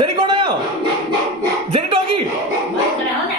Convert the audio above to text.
Jerry कौन आया? Jerry talkie.